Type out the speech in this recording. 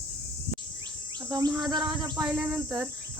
आता महादरवाजा पाहिल्यानंतर.